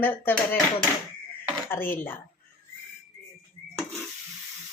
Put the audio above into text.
വരെ ഒന്നും അറിയില്ല.